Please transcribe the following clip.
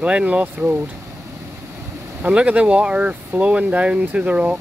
Glenloth Road. And look at the water flowing down to the rock.